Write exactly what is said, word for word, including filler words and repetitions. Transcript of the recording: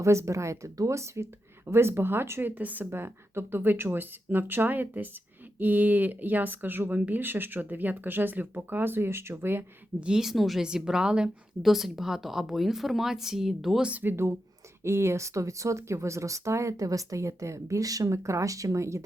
Ви збираєте досвід, ви збагачуєте себе, тобто ви чогось навчаєтесь. І я скажу вам більше, що дев'ятка жезлів показує, що ви дійсно вже зібрали досить багато або інформації, досвіду, і сто відсотків ви зростаєте, ви стаєте більшими, кращими.